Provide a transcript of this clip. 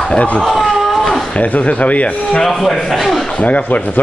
Eso se sabía. No haga fuerza. No haga fuerza.